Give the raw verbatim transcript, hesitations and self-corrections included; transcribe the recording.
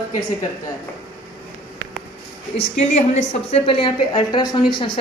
कैसे करता है। तो इसके लिए हमने सबसे पहले यहाँ पे अल्ट्रासोनिक सेंसर।